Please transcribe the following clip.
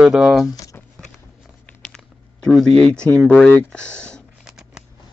Through the 18 breaks.